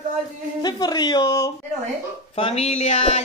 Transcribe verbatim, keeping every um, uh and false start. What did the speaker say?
Hace frío. Familia.